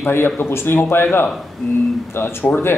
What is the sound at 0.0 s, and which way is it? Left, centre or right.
Speech, left.